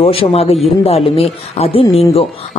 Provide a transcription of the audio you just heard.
தோஷமாக இருந்தாலுமே அது நீங்கும்.